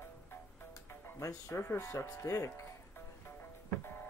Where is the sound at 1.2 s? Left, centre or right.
Left.